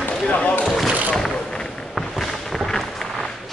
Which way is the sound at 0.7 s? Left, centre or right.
Centre.